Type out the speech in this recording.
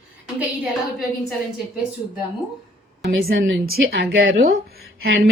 ఇంకా ఇది ఎలా ఉపయోగించాలని చెప్పేసి చూద్దాము. అమెజాన్ నుంచి అగారో హ్యాండ్.